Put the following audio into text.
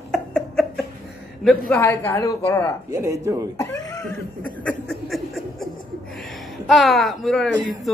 Nĩ kuga hai kana nĩ gũkorora? Niĩ nĩ njũĩ. Ah, mwĩrore witũ.